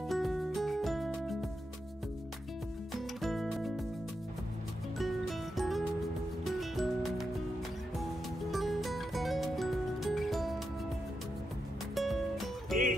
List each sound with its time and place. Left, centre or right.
0.1 s music: centre
2.9 s music: centre
4.9 s music: centre
8.5 s music: centre
11.9 s music: centre